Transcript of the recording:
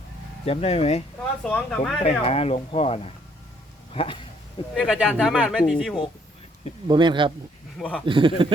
จำได้ไหม ตอนสองกับ ผมไป มาแล้ว หาหลวงพ่อนะพระ เรียกอาจารย์สามารถแม่นตีที่หก บ่แม่นครับ บ่